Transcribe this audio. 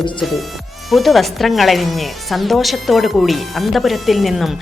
ലഭിച്ചത്. പുതുവസ്ത്രങ്ങളണിഞ്ഞ് സന്തോഷത്തോടുകൂടി അന്തഃപുരത്തിൽ നിന്നും.